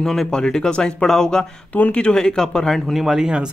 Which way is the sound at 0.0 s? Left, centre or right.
Centre.